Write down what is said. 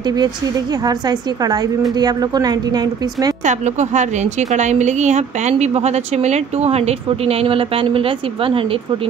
भी अच्छी है। देखिए हर साइज़ की कढ़ाई भी मिल रही है आप लोग को 99 रुपीज़ में। आप लोग को हर रेंज की कढ़ाई मिलेगी। यहाँ पैन भी बहुत अच्छे मिले, 249 वाला पैन मिल रहा है सिर्फ 149।